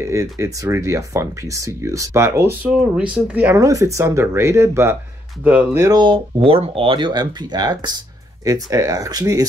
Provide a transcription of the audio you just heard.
It's really a fun piece to use. But also recently, I don't know if it's underrated, but the little Warm Audio MPX, it's actually